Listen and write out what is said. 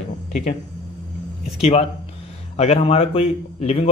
हो, ठीक है। इसके बाद अगर हमारा कोई लिविंग।